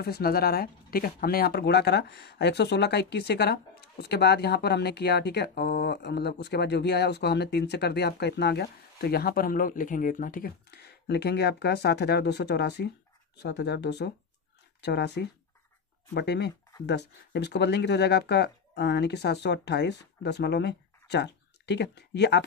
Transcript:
नज़र आ रहा है, ठीक है। हमने यहाँ पर गुणा करा, 116 का 21 से करा, उसके बाद यहाँ पर हमने किया, ठीक है, और मतलब उसके बाद जो भी आया उसको हमने 3 से कर दिया, आपका इतना आ गया। तो यहाँ पर हम लोग लिखेंगे इतना, ठीक है, लिखेंगे आपका 7284, 7284 बटे में 10। जब इसको बदलेंगे तो हो जाएगा आपका यानी कि 728.4, ठीक है। ये आप।